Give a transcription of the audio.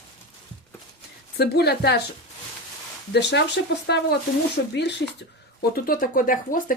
Цибуля теж дешевше поставила, тому що більшість, отут тако де хвостик.